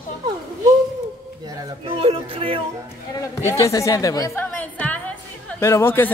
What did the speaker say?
No lo creo. ¿Y qué se siente, pues? Esos mensajes, hijo. Pero vos qué.